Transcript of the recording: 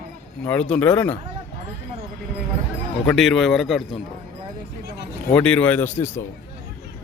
అడుగుతుండ్రు ఎవరన్నా? 1.20 వరకు అడుగుతుండ్రు. 1.25 వస్తే ఇస్తావు.